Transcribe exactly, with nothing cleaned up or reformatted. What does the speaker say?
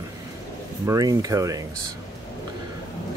Marine coatings.